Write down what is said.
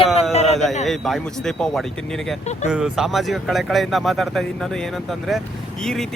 ಏ ಬಾಯಿ ಮುಚ್ಚದೆಪ್ಪ, ಹೊಡಿತೀನಿ ನಿನಗೆ. ಸಾಮಾಜಿಕ ಕಳಕಳಿಯಿಂದ ಮಾತಾಡ್ತಾ ಇದೀನಿ ನಾನು. ಏನಂತಂದ್ರೆ ಈ ರೀತಿ.